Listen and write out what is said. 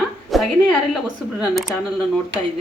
ಹಾಗೆಯೇ ಯಾರೆಲ್ಲ ಹೊಸಬ್ರು ನನ್ನ ಚಾನಲ್ನ ನೋಡ್ತಾ ಇದ್ದೀರಾ.